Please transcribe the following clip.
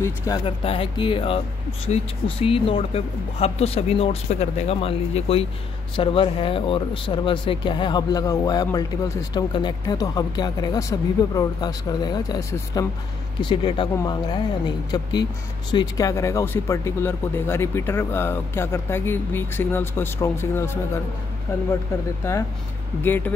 Switch क्या करता है कि स्विच उसी नोड पे, हब तो सभी नोड्स पे कर देगा। मान लीजिए कोई सर्वर है और सर्वर से क्या है हब लगा हुआ है, multiple system connect है, तो हब क्या करेगा, सभी पे ब्रॉडकास्ट कर देगा, चाहे सिस्टम किसी डेटा को मांग रहा है या नहीं। जबकि स्विच क्या करेगा, उसी पर्टिकुलर को देगा। रिपीटर क्या करता है कि वीक सिग्नल्स को स्ट्रॉन्ग सिग्नल्स में कन्वर्ट कर देता है। गेटवे।